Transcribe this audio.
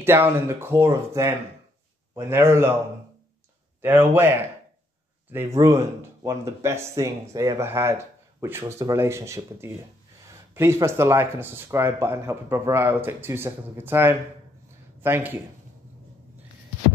Down in the core of them, when they're alone, they're aware that they've ruined one of the best things they ever had, which was the relationship with you. Please press the like and the subscribe button. Help your brother out. It will take 2 seconds of your time. Thank you.